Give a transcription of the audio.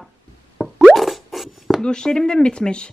Duş jelim de mi bitmiş?